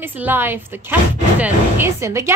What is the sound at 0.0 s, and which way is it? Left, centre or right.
Speech, centre.